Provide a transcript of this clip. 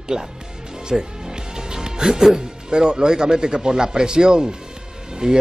Claro. Sí. Pero lógicamente que por la presión y